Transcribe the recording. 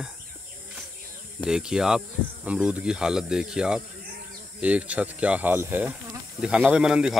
देखिए आप अमरूद की हालत देखिए आप, एक छत क्या हाल है। दिखाना भाई मनन, दिखा।